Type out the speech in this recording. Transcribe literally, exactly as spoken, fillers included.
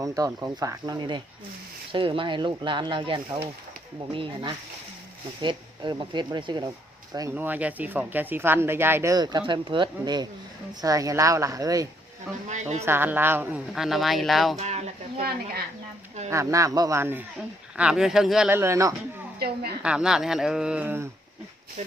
ของต้อนของฝากเนาะนี่เด้ ซื้อมาให้ลูกหลานเราย่านเขาบ่มีหั้นนะ มักเพชรเออมักเพชรบ่ได้ซื้อดอกแป้งนัวยาสีฟอกยาสีฟันเด้อยายเด้อกับแพมเพิร์สเด้ใส่ให้เราล่ะเอ้ย สงสารเราอืออนามัยเรา ว่านี่ก็อาบน้ำ อาบน้ำเมื่อวานนี่อาบอยู่เชิงเฮือนแล้วเลยเนาะ โจม อาบน้ำนี่หั่นเออ เพิ่น